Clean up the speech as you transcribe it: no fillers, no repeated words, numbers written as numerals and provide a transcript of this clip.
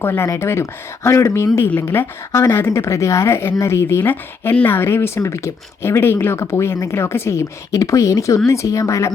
കൊല്ലാനായിട്ട് വരും. അവനോട് മിണ്ടിയില്ലെങ്കിൽ അവൻ അതിന്റെ പ്രതികാരം എന്ന രീതിയിൽ എല്ലാവരെയും വിഷമിപ്പിക്കും. എവിടെയെങ്കിലുമൊക്കെ പോയി എന്തെങ്കിലുമൊക്കെ ചെയ്യും. ഇതിപ്പോൾ എനിക്കൊന്നും ചെയ്യാൻ.